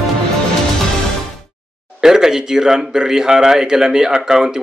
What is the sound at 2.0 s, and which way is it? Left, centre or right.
Speech, centre.